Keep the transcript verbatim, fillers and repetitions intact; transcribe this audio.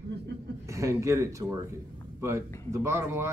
and get it to working. But the bottom line.